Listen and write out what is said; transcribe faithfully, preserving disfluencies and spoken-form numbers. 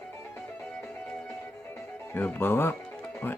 It'll blow up. What?